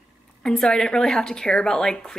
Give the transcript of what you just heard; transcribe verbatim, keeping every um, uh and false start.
And so I didn't really have to care about like cleaning.